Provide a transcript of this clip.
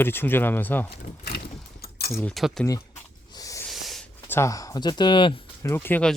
배터리 충전하면서 여기를 켰더니, 자, 어쨌든 이렇게 해가지고.